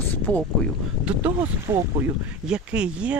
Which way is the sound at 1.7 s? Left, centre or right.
Right.